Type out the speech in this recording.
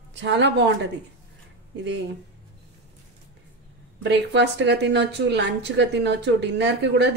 చాలా బాగుంటుంది. ఇది బ్రేక్ఫాస్ట్గా తినొచ్చు, లంచ్గా తినొచ్చు, డిన్నర్కి కూడా.